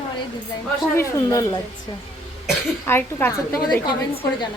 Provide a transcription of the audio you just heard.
খুবই সুন্দর লাগছে। আর একটু কাছের থেকে দেখে কমেন্ট করে জানাবে।